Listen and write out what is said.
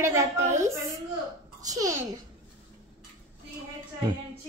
Of a face. Chin.